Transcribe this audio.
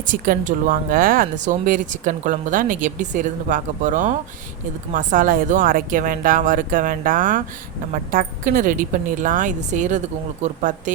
Chicken சொல்லுவாங்க. அந்த சோம்பேறி சிக்கன் குழம்பு தான் இன்றைக்கி எப்படி செய்கிறதுன்னு பார்க்க போகிறோம். இதுக்கு மசாலா எதுவும் அரைக்க வேண்டாம், வறுக்க வேண்டாம். நம்ம டக்குன்னு ரெடி பண்ணிடலாம். இது செய்கிறதுக்கு உங்களுக்கு ஒரு 10